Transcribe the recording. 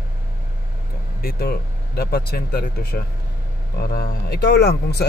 Dito dapat center ito siya. Para ikaw lang kung sa